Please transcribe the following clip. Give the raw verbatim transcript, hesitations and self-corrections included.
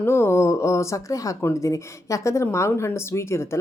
ಸಕ್ಕರೆ ಹಾಕ್ಕೊಂಡಿದ್ದೀನಿ, ಯಾಕಂದರೆ ಮಾವಿನ ಹಣ್ಣು ಸ್ವೀಟ್ ಇರುತ್ತಲ್ಲ.